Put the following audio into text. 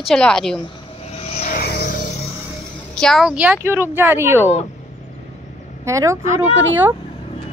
चलो आ रही हूँ मैं। क्या हो गया, क्यों रुक जा रही हो? हैरो क्यों रुक रही हो?